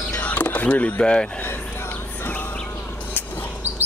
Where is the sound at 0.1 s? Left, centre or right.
Left.